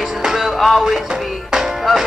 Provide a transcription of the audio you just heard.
Will always be.